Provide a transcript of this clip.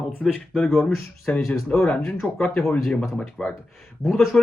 35-40'ları görmüş sene içerisinde öğrencinin çok rahat yapabileceği matematik vardı. Burada şöyle